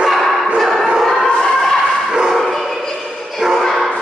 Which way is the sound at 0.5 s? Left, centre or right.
Centre.